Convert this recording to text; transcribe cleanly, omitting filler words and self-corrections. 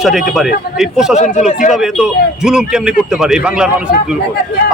সাজাইতে পারে? এই প্রশাসনগুলো কিভাবে এত জুলুম কেমনে করতে পারে এই বাংলার মানুষের উপর?